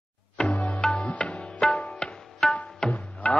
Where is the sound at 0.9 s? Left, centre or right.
Left.